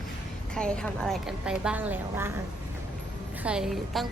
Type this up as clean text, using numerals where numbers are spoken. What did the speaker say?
ใครทำอะไรกันไปบ้างแล้วบ้าง ใครตั้ง